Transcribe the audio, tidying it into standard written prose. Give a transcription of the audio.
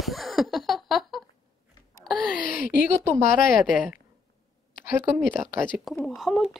이것도 말아야 돼. 할 겁니다. 까짓 거 뭐 하면.